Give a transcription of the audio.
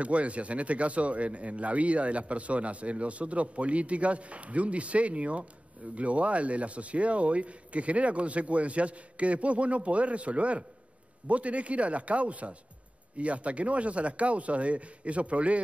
Consecuencias, en este caso en la vida de las personas, en los otros políticas, de un diseño global de la sociedad hoy que genera consecuencias que después vos no podés resolver. Vos tenés que ir a las causas y hasta que no vayas a las causas de esos problemas,